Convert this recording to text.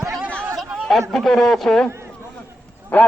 একদিকে রয়েছে।